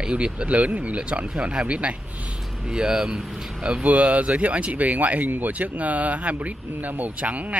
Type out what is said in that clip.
Ưu điểm rất lớn thì mình lựa chọn phiên bản hybrid này. Thì vừa giới thiệu anh chị về ngoại hình của chiếc hybrid màu trắng này.